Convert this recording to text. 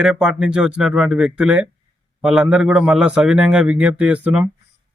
వేరే పార్టీ నుంచి వచ్చినటువంటి వ్యక్తులే. వాళ్ళందరూ కూడా మళ్ళీ సవినయంగా విజ్ఞప్తి చేస్తున్నాం.